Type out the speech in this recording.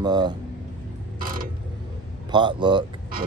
Potluck.